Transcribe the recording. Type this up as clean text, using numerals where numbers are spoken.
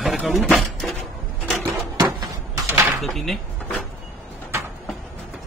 बाहेर काढू अशा पद्धतीने.